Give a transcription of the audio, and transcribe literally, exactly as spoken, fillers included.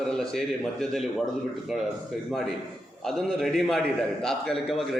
ಎಲ್ಲ ಸೇರಿ ಮಧ್ಯದಲ್ಲಿ ಒಡೆದು ಬಿಟ್ಟು ಇದು ಮಾಡಿ ಅದನ್ನು ರೆಡಿ ಮಾಡಿದ್ದಾರೆ ತಾತ್ಕಾಲಿಕವಾಗಿ.